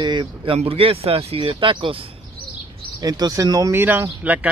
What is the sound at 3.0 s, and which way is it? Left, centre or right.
Speech, right.